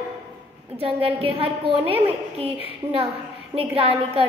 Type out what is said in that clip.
जंगल के हर कोने में की निगरानी कर।